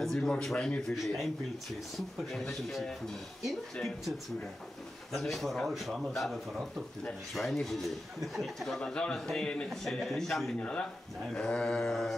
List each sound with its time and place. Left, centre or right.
0.0 s a man's voice: centre
0.9 s a man's voice: centre
5.1 s a man's voice: centre
9.7 s a man's voice: centre
10.6 s a man's voice: centre
11.3 s a sound: centre
11.9 s a man's voice: centre